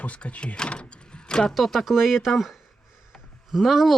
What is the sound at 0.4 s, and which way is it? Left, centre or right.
Speech, left.